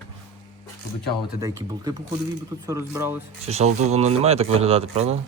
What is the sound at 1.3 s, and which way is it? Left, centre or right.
Speech, centre.